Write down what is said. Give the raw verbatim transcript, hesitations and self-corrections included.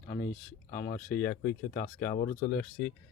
আমি আমার সেই একই ক্ষেতে আজকে আবারও চলে আসছি।